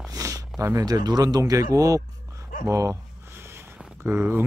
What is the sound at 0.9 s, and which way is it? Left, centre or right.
Speech, right.